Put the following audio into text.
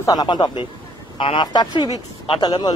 Stand up on top there. And after 3 weeks, I tell them, well,